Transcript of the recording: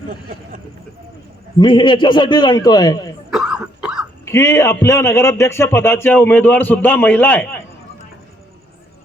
मी हे याच्यासाठी सांगतोय की आपल्या नगराध्यक्ष पदाच्या उमेदवार सुद्धा महिला आहे.